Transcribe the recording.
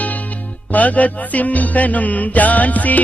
Bhagat സിംഹനും Jancy.